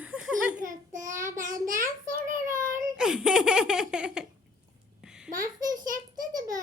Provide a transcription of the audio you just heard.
Çiğ köfteler benden sorulur. MasterChef'te de.